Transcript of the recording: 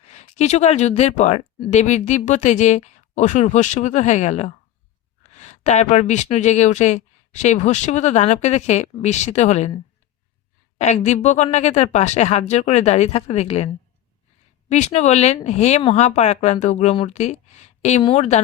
কিছুকাল যুদ্ধের পর দেবীর দিব্য তেজে অসুর ভস্মীভূত হয়ে গেল। তারপর বিষ্ণু জেগে উঠে সেই ভস্মীভূত দানবকে দেখে বিস্মিত হলেন। এক দিব্যকন্যাকে তার পাশে হাত জোড় করে দাঁড়িয়ে থাকতে দেখলেন। বিষ্ণু বললেন, হে মহাপরাক্রান্ত উগ্রমূর্তি, এই মূর।